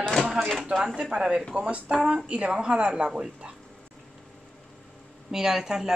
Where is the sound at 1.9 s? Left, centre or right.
Centre.